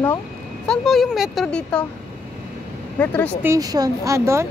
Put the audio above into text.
No? Saan po yung metro dito? Metro station. Ah, doon?